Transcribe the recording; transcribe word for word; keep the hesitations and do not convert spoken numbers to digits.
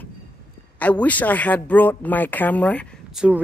I wish I had brought my camera to.